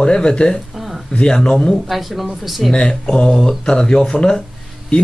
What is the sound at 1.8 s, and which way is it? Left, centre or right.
Speech, centre.